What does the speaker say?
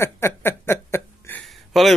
Fala aí.